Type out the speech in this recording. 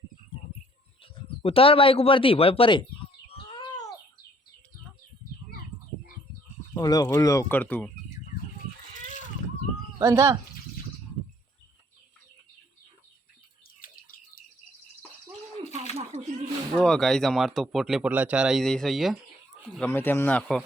ઉતાર બાઈક ઉપરથી, ભય પરે. ઓલો હોલો કરતું બંધા. જો ગાઈઝ, અમાર તો પોટલે પોટલા ચાર આવી જઈ છે, ગમે તેમ નાખો.